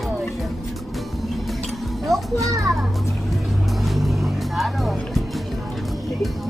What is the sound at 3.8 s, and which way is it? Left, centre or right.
Music, centre.